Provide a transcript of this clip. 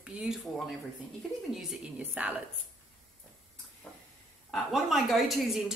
Beautiful on everything. You could even use it in your salads. One of my go-tos in